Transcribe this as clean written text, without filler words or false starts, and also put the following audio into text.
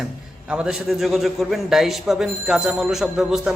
আমাদের সাথে যোগাযোগ করবেন, ডাইস পাবেন, কাঁচামালও সব ব্যবস্থা।